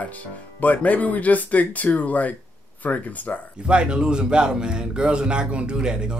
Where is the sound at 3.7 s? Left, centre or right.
Centre.